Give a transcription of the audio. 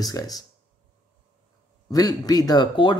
Guys will be the code.